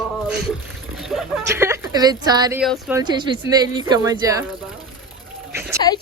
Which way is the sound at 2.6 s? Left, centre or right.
Centre.